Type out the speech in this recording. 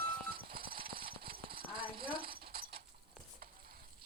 Alo.